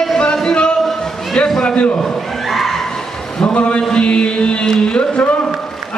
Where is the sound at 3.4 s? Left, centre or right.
Left.